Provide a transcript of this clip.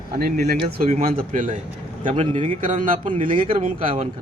आणि निलंग्यात स्वाभिमान जपलेला आहे. त्यामुळे निलंगेकरांना आपण निलंगेकर म्हणून काय आवाहन करणार?